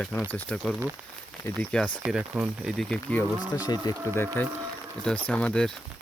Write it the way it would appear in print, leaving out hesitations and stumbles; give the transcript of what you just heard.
দেখানোর চেষ্টা করব। এদিকে আজকের এখন এদিকে কি অবস্থা সেইটা একটু দেখাই। এটা হচ্ছে আমাদের।